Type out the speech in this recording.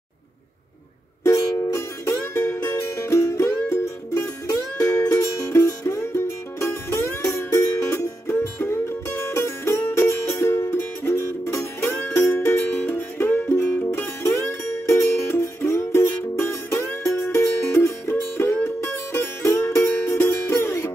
(no speech)